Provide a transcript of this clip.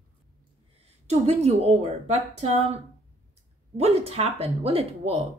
To win you over. But will it happen? Will it work?